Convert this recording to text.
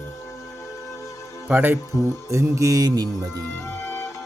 படைப்பு எங்கே நிம்மதி.